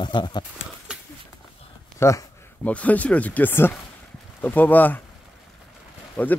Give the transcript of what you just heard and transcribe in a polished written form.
자, 막 손 시려 죽겠어. 덮어봐. 어제.